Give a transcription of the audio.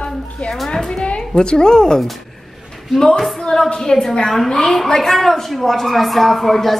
On camera every day? What's wrong? Most little kids around me, like I don't know if she watches my stuff or does.